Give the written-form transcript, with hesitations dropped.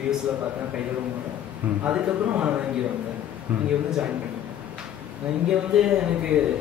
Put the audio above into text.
வீடியோஸில் பார்த்தேன் பைரவமோட. அதுக்கப்புறம் நான் இங்கே வந்தேன். இங்கே வந்து ஜாயின் பண்ணேன். இங்கே வந்து எனக்கு.